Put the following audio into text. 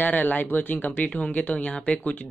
यार live watching complete होंगे तो यहाँ पे कुछ।